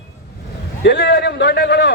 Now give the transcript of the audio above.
ಎಲ್ಲಿದೆ ನಿಮ್ ದೊಣ್ಣೆಗಳು?